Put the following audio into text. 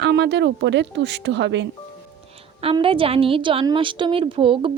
আমাদের উপরে তুষ্ট হবেন। আমরা জানি জন্মাষ্টমীর ভোগ।